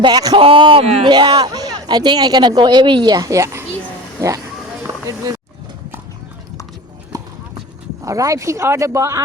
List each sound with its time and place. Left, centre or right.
0.0 s speech: right
0.3 s a man's voice: right
1.5 s speech: right
8.0 s speech: right